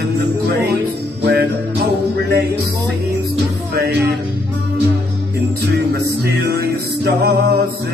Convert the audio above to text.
In the grave where the old lake seems to fade into mysterious stars.